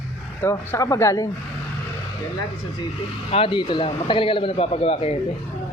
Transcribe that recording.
Ito, saan ka pa galing? Yan lang, Quezon City. Ah, dito lang. Matagal ka na ba nagpapagawa kay Hepe?